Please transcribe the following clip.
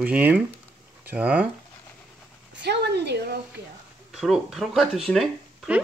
조심. 자, 세워봤는데 열어볼게요. 프로 같으시네? 프로.